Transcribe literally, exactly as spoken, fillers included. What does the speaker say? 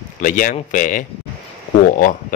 là dáng vẻ, của.